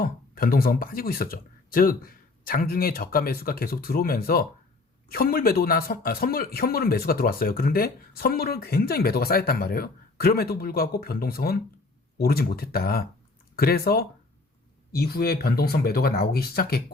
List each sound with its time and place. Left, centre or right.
0.0 s speech: left